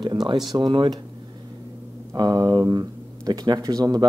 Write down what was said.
And the iSolenoid. The connectors on the back.